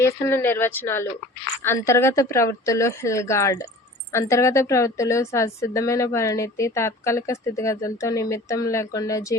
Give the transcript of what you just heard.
చేసిన నిర్వచనాలు. అంతర్గత ప్రవృత్తులు హిల్గార్డ్. అంతర్గత ప్రవృత్తులు సహజసిద్ధమైన పరిణతి, తాత్కాలిక స్థితిగతులతో నిమిత్తం లేకుండా.